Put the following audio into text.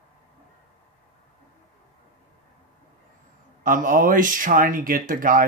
I'm always trying to get the guy